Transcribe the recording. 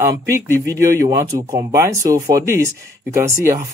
and pick the video you want to combine. So for this, you can see I've